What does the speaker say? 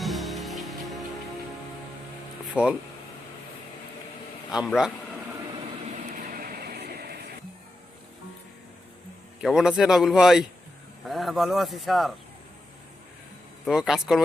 ফল আমরা। কেমন আছেন আবুল ভাই? হ্যাঁ, ভালো আছি স্যার। তো কাজকর্ম।